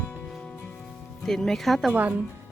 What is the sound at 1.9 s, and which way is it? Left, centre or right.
Speech, right.